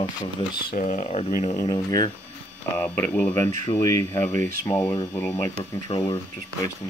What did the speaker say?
Off of this Arduino Uno here, but it will eventually have a smaller little microcontroller just placed in.